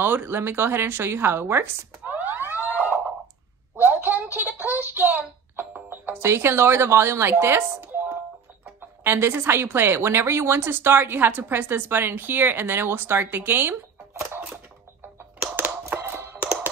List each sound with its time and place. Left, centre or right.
0.0 s speech: right
3.7 s a sound: right
6.1 s a woman's voice: right
15.9 s computer keyboard: right